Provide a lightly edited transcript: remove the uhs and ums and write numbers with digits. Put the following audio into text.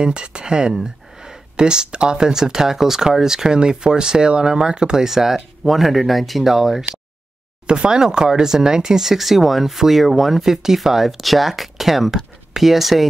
Mint 10. This offensive tackles card is currently for sale on our marketplace at $119. The final card is a 1961 Fleer 155 Jack Kemp, PSA